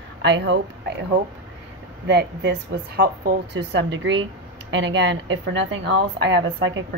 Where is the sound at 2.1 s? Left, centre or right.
Right.